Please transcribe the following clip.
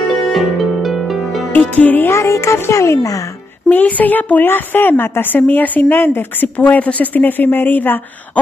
Η κυρία Ρίκα Διαλυνά μίλησε για πολλά θέματα σε μία συνέντευξη που έδωσε στην εφημερίδα.